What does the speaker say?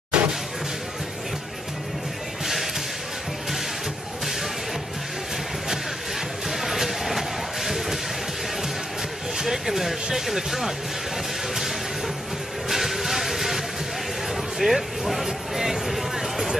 Shaking there, shaking the truck. You see it?